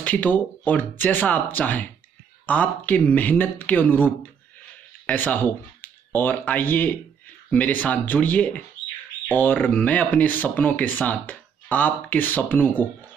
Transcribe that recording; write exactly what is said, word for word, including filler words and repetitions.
व्यवस्थित हो और जैसा आप चाहें, आपके मेहनत के अनुरूप ऐसा हो। और आइए मेरे साथ जुड़िए और मैं अपने सपनों के साथ आपके सपनों को।